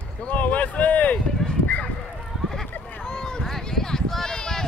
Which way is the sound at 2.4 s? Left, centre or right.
Centre.